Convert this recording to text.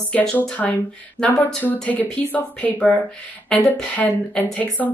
Schedule time. Number two, take a piece of paper and a pen and take some